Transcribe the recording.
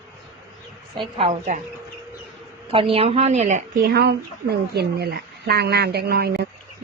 ใส่ข้าวจ้ะ ข้าวเหนียวเฮานี่แหละ ที่เฮานึ่งกินนี่แหละ ล้างน้ำจักหน่อยนึง